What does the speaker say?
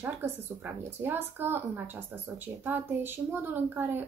Încearcă să supraviețuiască în această societate și modul în care